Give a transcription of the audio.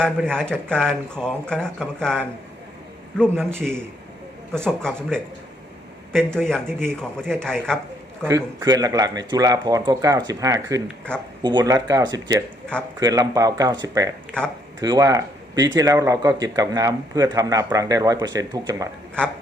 การบริหารจัดการของคณะกรรมการ ลุ่มน้ำชี ประสบความสำเร็จ เป็นตัวอย่างที่ดีของประเทศไทยครับก็ คือ ผม เขื่อนหลักๆเนี่ยจุฬาภรณ์ก็ 95 ขึ้น ครับ อุบลรัตน์97 ครับ เขื่อนลำปาว 98 ครับ ถือว่าปีที่แล้วเราก็เก็บกับน้ำเพื่อทำนาปรังได้100%ทุกจังหวัด ครับ